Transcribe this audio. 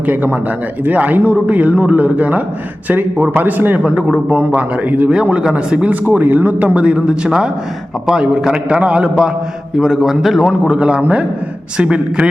கேட்க மாட்டாங்க. இதுவே 500 to 700 இருக்குன்னா சரி ஒரு பரிசீலனை பண்ணிட்டு கொடுப்போம்பாங்க. இதுவே உங்களுக்கான சிபில் ஸ்கோர் 750 இருந்துச்சுன்னா அப்பா இவர் கரெக்டான ஆளுப்பா, இவருக்கு வந்து லோன் கொடுக்கலாம்னு சிபில்.